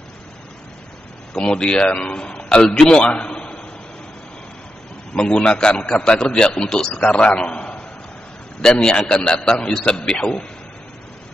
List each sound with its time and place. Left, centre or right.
1.3 s a man's voice: left
5.1 s a man's voice: centre
7.0 s a man's voice: left
8.8 s a man's voice: centre